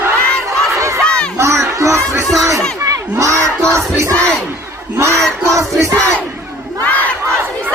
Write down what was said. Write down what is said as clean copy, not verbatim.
Marcos resign! Marcos resign! Marcos resign!